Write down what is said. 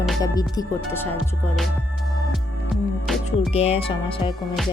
কণিকা বৃদ্ধি করতে সাহায্য করে। প্রচুর গ্যাস আমাশয় কমে যায়।